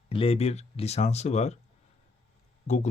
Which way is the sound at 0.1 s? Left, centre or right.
Left.